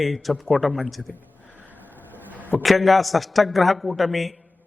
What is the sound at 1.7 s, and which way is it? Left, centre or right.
Vehicle, left.